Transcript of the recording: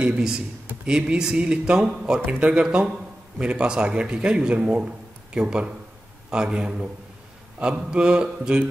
ABC, ABC लिखता हूँ और इंटर करता हूँ, मेरे पास आ गया, ठीक है, यूज़र मोड के ऊपर आ गए हम लोग। अब जो